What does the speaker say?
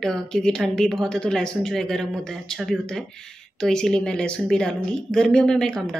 क्योंकि ठंड भी बहुत है तो लहसुन जो है गर्म होता है, अच्छा भी होता है, तो इसीलिए मैं लहसुन भी डालूँगी। गर्मियों में मैं कम।